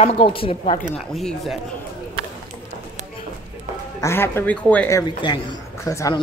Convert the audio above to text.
I'm gonna go to the parking lot where he's at. I have to record everything because I don't.